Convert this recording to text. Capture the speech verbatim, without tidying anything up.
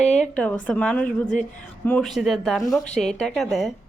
এই একটা অবস্থা, মানুষ বুঝি মসজিদের দান বক্সে এই টাকা দেয়।